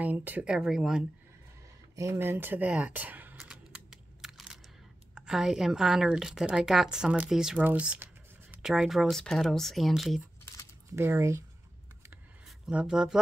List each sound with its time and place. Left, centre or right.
0.0 s speech: right
0.5 s a woman's voice: centre
2.0 s speech: right
3.3 s keys jangling: centre
5.1 s a woman's voice: centre
7.5 s a woman's voice: centre
8.6 s speech: centre
11.0 s speech: right
12.4 s speech: centre